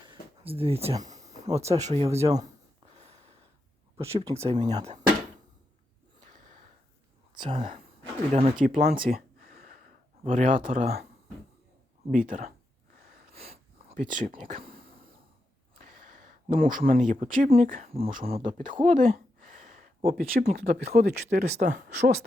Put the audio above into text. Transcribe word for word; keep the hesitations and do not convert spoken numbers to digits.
Дивіться, оце, що я взяв, подшипник цей міняти. Це йде на тій планці варіатора бітера. Підшипник. Думав, що в мене є підшипник, думав, що воно туди підходить. Бо підшипник туди підходить чотириста шість.